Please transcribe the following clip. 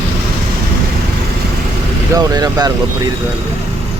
இரவு நேரம் பாருங்க எப்படி இருக்குதுன்னு.